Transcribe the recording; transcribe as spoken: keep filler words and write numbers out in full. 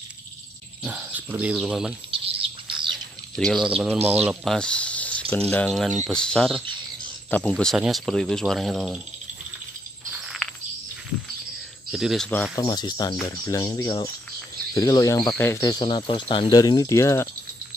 Nah, seperti itu teman-teman. Jadi kalau teman-teman mau lepas kendangan besar, tabung besarnya seperti itu suaranya teman-teman. Jadi resonator masih standar. Bilangnya ini kalau jadi kalau yang pakai resonator standar ini dia.